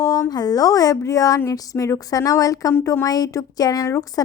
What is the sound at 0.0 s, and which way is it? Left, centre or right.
A woman's voice, left.